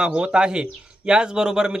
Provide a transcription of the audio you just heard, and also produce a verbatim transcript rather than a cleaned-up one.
होत आहे. याचबरोबर.